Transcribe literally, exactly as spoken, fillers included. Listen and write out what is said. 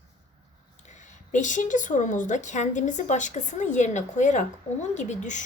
Beşinci sorumuzda kendimizi başkasının yerine koyarak onun gibi